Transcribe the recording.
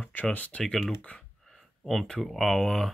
Just take a look onto our